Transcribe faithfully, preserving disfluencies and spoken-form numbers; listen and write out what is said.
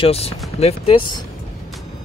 Just lift this.